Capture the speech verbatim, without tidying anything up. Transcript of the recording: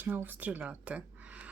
Обстріляти.